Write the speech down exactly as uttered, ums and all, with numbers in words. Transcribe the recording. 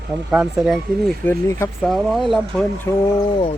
ทำการแสดงที่นี่คืนนี้ครับสาวน้อยลำเพลินโชว์